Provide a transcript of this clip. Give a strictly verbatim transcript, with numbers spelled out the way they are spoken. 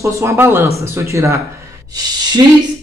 Fosse uma balança. Se eu tirar X